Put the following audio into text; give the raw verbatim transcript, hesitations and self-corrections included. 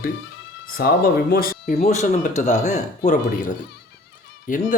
சாப விமோச விமோசனம் பெற்றதாக கூறப்படுகிறது. எந்த